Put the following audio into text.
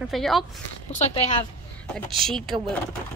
Figure. Oh, looks like they have a Chica.